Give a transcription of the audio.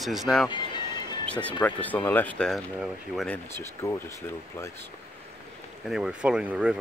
Now, just had some breakfast on the left there, and she went in. It's just gorgeous little place. Anyway, we're following the river.